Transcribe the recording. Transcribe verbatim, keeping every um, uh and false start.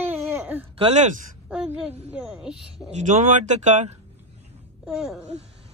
Colors. You don't want the car?